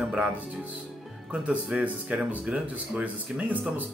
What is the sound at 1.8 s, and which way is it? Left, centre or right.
A man's voice, right.